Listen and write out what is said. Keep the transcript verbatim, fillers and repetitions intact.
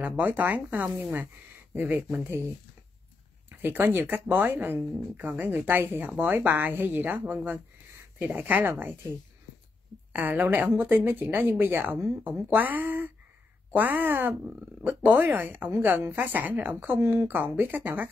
Là bói toán phải không? Nhưng mà người Việt mình thì thì có nhiều cách bói, còn cái người Tây thì họ bói bài hay gì đó vân vân. Thì đại khái là vậy. Thì à, lâu nay ông không có tin mấy chuyện đó, nhưng bây giờ ổng ổng quá quá bức bối rồi, ổng gần phá sản rồi, ổng không còn biết cách nào khác.